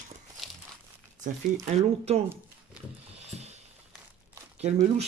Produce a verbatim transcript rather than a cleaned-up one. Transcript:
Ça fait un long temps qu'elle me louche.